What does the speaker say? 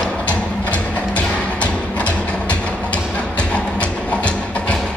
(no speech)